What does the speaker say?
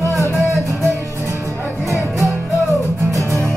My imagination, I can't control.